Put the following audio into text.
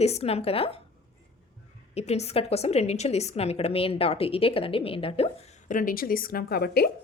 తీసుకున్నాం కదా, ఈ ప్రిన్స్ కట్ కోసం 2 ఇంచులు తీసుకున్నాం. ఇక్కడ మెయిన్ డాట్ ఇదే కదండి, మెయిన్ డాట్ 2 ఇంచులు తీసుకున్నాం కాబట్టి.